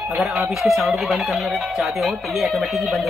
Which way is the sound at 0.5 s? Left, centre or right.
Centre.